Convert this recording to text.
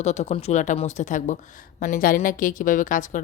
ততক্ষণ চুলাটা মুছতে থাকবো। মানে জানি না কে কীভাবে কাজ করে।